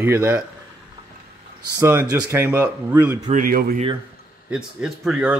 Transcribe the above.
Hear that? Sun just came up really pretty over here. It's pretty early.